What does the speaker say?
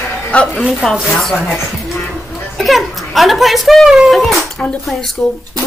Oh, let me pause this. Okay, on to playing school. Okay, on to playing school.